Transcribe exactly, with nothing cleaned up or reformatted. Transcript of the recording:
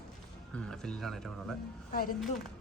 ഫിൻലൻഡാണ് ഏറ്റവും കൂടുതലുള്ളത്. പരുന്തും.